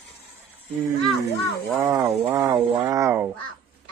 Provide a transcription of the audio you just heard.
Wow, wow, wow.